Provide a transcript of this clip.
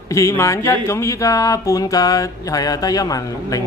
21,000，咁依家半價係啊，得10,000。